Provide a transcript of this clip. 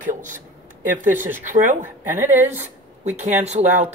If this is true, and it is, we cancel out